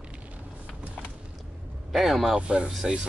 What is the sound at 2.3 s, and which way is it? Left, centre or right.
Speech, right.